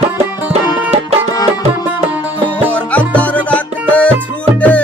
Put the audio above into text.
তোর আবদার রাখতে ছুটে।